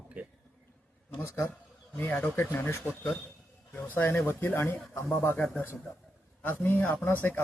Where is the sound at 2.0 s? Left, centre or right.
Left.